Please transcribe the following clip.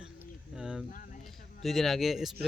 2 দিন আগে স্প্রে।